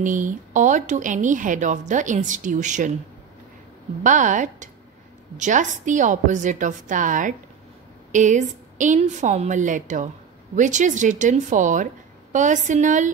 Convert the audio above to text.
Or to any head of the institution. But just the opposite of that is informal letter, which is written for personal